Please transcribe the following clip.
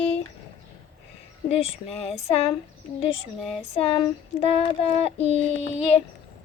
Düşmesem, düşmesem daha da iyi.